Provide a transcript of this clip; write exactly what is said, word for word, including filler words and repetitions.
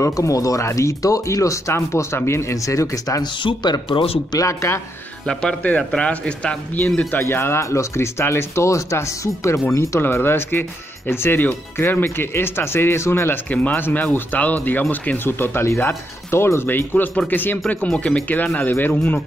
Como doradito, y los tampos también, en serio que están súper pro. Su placa, la parte de atrás está bien detallada, los cristales, todo está súper bonito. La verdad es que, en serio, créanme que esta serie es una de las que más me ha gustado, digamos que en su totalidad, todos los vehículos, porque siempre como que me quedan a deber uno.